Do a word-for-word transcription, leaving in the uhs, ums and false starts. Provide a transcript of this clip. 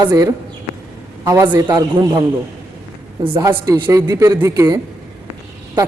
জাহাজের আওয়াজে তার ঘুম ভাঙল। জাহাজটি সেই দ্বীপের দিকে।